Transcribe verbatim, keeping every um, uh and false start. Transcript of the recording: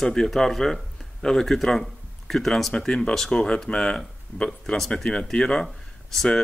Dijetarëve, edhe ky ky transmetim bashkohet me transmetime të tjera se.